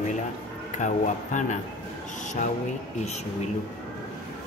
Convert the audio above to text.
Kawapana shawi ishwilu.